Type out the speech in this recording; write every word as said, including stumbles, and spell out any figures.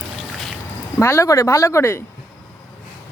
ভালো করে, ভালো করে।